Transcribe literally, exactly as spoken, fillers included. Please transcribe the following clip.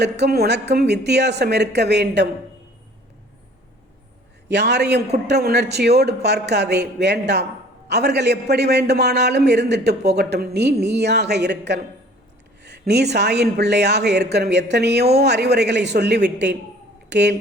உனக்கும் வித்தியாசம் இருக்க வேண்டும். யாரையும் குற்ற உணர்ச்சியோடு பார்க்காதே, வேண்டாம். அவர்கள் எப்படி வேண்டுமானாலும் இருந்துட்டு போகட்டும். நீ நீயாக இருக்கணும். நீ சாயின் பிள்ளையாக இருக்கணும். எத்தனையோ அறிவுரைகளை சொல்லிவிட்டேன், கேள்.